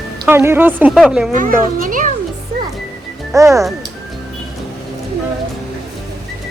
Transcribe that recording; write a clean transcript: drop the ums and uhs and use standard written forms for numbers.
Honey റോസിന്റെ പോലെ മുണ്ടോ? ആ.